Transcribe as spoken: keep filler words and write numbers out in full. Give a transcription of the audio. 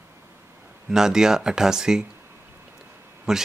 नादिया अट्ठासी।